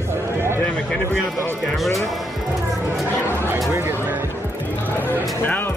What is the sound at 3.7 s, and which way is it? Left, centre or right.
Speech, right.